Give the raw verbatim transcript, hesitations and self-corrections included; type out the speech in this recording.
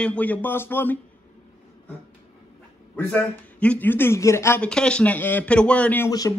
In with your boss for me? What you say? You you think you get an application and, and put a word in with your